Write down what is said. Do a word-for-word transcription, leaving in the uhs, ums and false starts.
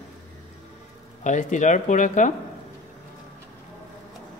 A estirar por acá.